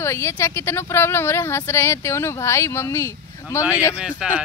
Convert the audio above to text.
ये चाहे कितना प्रॉब्लम हो रहा है, हंस रहे हैं दोनों भाई। मम्मी मम्मी हमेशा।